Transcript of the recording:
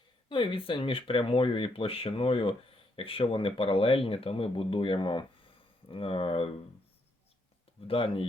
Ну і відстань між прямою і площиною, якщо вони паралельні, то ми будуємо в даній.